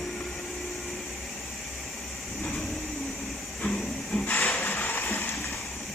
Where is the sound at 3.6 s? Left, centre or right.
Centre.